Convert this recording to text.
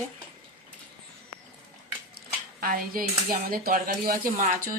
আর এই যে এইদিকে আমাদের তরকারিও আছে, মাছও।